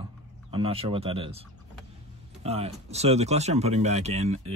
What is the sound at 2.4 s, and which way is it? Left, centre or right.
Speech, centre.